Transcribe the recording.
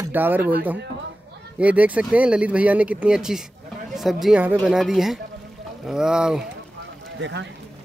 डावर बोलता हूँ। ये देख सकते हैं ललित भैया ने कितनी अच्छी सब्जी यहाँ पे बना दी है। वाह। देखा।